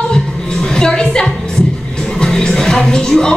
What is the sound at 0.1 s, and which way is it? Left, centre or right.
Music, centre.